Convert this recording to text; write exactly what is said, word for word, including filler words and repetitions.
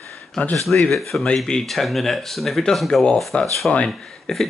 I'll just leave it for maybe ten minutes, and if it doesn't go off, that's fine. If it